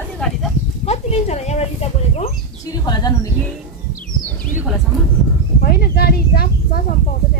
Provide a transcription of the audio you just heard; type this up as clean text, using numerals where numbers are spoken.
गाडी त कति लिन्छ होला एउटा रिजर्भ गरेको? सिरी खोला जानुहुने कि सिरी खोलासम्म? होइन, गाडी जहाँसम्म पाउँछ।